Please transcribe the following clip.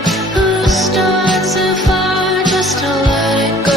Who starts a fire just to let it go?